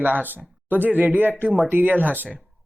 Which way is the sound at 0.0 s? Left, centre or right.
Right.